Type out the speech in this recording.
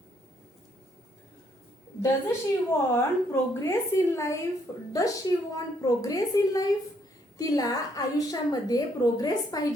Does she want progress in life? Does she want progress in life? तिला आयुष्यामध्ये progress पाहिजे.